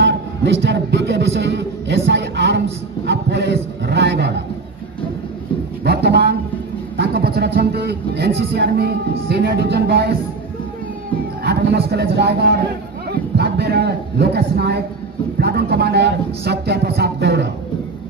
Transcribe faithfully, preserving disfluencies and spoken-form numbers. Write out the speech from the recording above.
Mister B K Bisoi, S I Arms of Police, Rayagada. ବର୍ତ୍ତମାନ ତାଙ୍କ ପଛରେ ଅଛନ୍ତି N C C Army Senior Division Boys, Autonomous College, Rayagada, flag bearer Lokesh Nayak, platoon commander Satya Prasad Gaud.